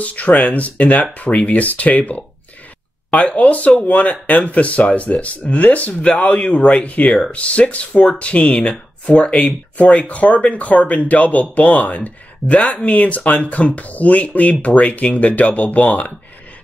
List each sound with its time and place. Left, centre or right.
0.0 s speech: left